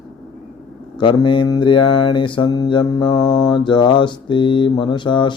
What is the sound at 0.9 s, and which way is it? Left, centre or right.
Mantra, centre.